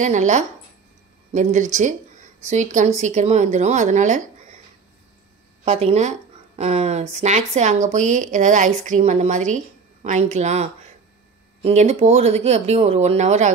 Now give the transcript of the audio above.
நல்லா வெந்துருச்சு. Sweet corn சீக்கிரமாக வெந்துடும். அதனால் பார்த்திங்கன்னா ஸ்நாக்ஸு அங்கே போய் ஏதாவது ஐஸ்கிரீம் அந்த மாதிரி வாங்கிக்கலாம். இங்கேருந்து போகிறதுக்கு எப்படியும் ஒரு 1 ஹவர்.